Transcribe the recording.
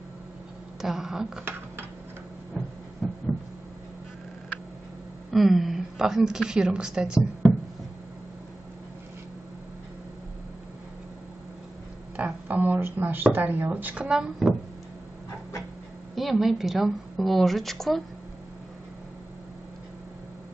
Так. Пахнет кефиром, кстати. Так, поможет наша тарелочка нам. И мы берем ложечку.